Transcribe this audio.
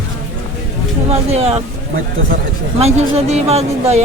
Bazi ar maincé zodi bazi doya